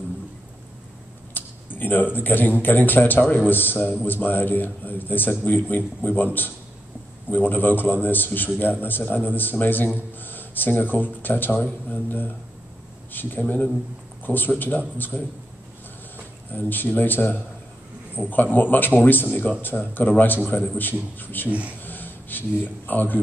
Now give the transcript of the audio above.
You know, getting Clare Torry was my idea. They said, we want a vocal on this, who should we get? And I said, I know this amazing singer called Clare Torry, and she came in and of course ripped it up. It was great. And she later, or much more recently, got a writing credit, which she argued.